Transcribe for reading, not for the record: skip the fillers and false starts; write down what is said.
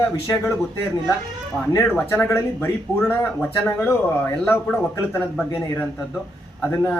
ವಿಷಯಗಳು ಗೊತ್ತೇ ಇರಲಿಲ್ಲ. 12 ವಚನಗಳಲ್ಲಿ ಬರೀ ಪೂರ್ಣ ವಚನಗಳು ಎಲ್ಲವೂ ಕೂಡ ಒಕ್ಕಲುತನದ ಬಗ್ಗೆನೇ ಇರೋಂಥದ್ದು. ಅದನ್ನ.